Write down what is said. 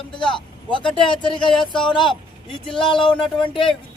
ఒకటే హెచ్చరిక చేస్తా ఉన్నాం. ఈ జిల్లాలో ఉన్నటువంటి